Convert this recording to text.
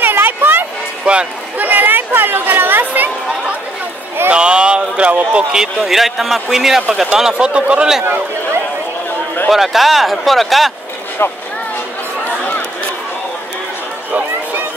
¿El iPod? ¿Cuál? ¿Con el iPod lo grabaste? No, grabó poquito. Mira, ahí está McQueen, mira, para que tomen la foto, córrele. Por acá, es por acá. No.